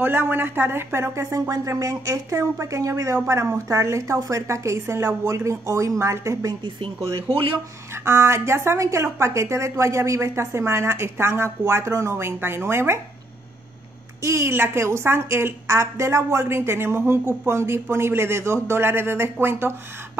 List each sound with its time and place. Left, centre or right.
0.0 s speech: right
1.5 s a woman's voice: right
7.9 s a woman's voice: right
14.2 s a woman's voice: right